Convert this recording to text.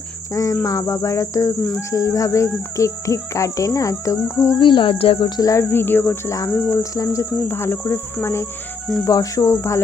মা বাবারা তো সেইভাবে কেক টেক কাটে না, তো খুবই লজ্জা করছিলো আর ভিডিও করছিলো। আমি বলছিলাম যে তুমি ভালো করে মানে বসো, ভালো।